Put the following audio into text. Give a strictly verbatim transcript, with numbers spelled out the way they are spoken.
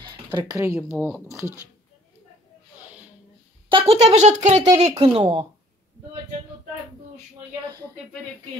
Прикрию, бо. Так у тебе ж відкрите вікно. Доця, ну так душно, я поки перекину.